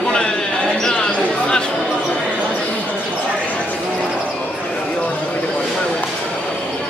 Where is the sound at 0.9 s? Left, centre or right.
Centre.